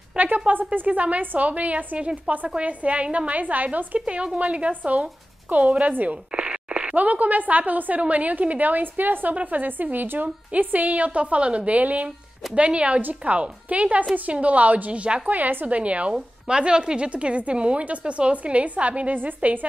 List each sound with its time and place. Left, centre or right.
0.2 s a sound: right
0.7 s a woman's voice: right
2.0 s a woman's voice: right
4.0 s speech: right
6.3 s a sound: right
7.0 s a woman's voice: right
9.3 s a woman's voice: right
15.2 s a woman's voice: right
16.1 s speech: right
19.1 s a woman's voice: right